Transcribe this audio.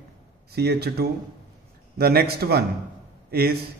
CH2. The next one is